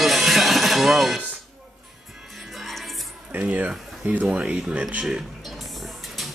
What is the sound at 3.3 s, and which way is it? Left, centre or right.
Speech, right.